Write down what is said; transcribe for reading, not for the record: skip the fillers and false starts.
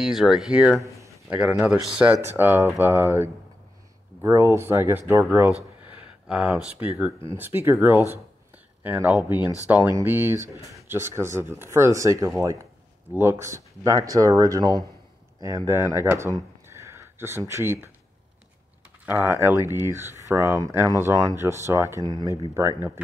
These right here. I got another set of grills, I guess door grills, speaker grills, and I'll be installing these just because of for the sake of like looks, back to original. And then I got some cheap LEDs from Amazon just so I can maybe brighten up the